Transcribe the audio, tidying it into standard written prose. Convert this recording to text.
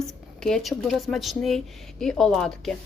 Кетчуп дуже смачний і оладки.